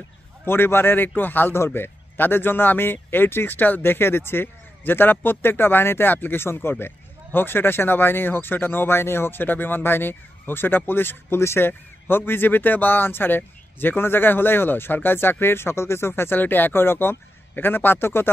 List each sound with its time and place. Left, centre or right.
0.5 s speech: left